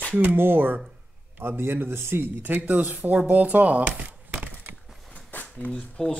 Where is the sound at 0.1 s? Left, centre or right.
Right.